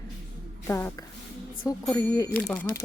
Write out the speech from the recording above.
Так, цукор є і багато.